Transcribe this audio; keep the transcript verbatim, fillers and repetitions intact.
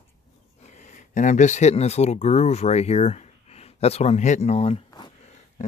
And I'm just hitting this little groove right here. That's what I'm hitting on.